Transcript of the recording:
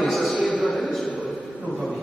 Si entra nelle scuole non va bene.